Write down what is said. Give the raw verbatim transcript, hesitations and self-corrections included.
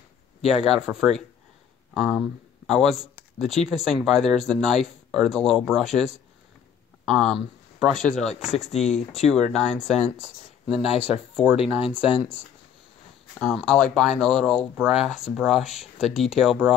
Yeah, I got it for free. Um, I was the cheapest thing to buy there is the knife or the little brushes. Um, brushes are like sixty-two or nine cents, and the knives are forty-nine cents. Um, I like buying the little brass brush, the detail brush.